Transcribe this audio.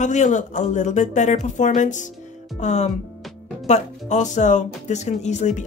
Probably a little bit better performance, but also this can easily be